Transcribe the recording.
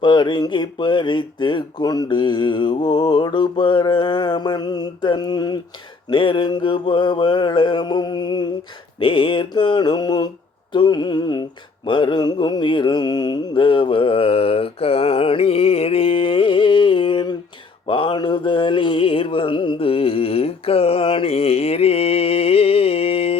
பருங்கி பறித்து கொண்டு ஓடு பரமன் தன் நெருங்கு பவளமும் நேர்காணும் முத்தும் மருங்கும் இருந்தவ காணீரே. வாணுதலீர் வந்து காணீரே.